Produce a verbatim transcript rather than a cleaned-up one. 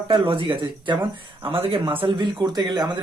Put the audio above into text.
একটা লজিক আছে। যেমন আমাদেরকে মাসেল বিল্ড করতে গেলে আমাদের।